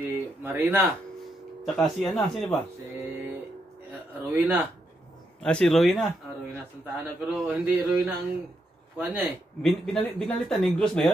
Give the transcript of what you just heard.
Marina. Tsaka si ano, sino ba? Si Rowena. Ah, si Rowena. Ah, Rowena Santa Ana. Pero hindi Rowena ang kuha niya eh. Binalitan Negros ba yun?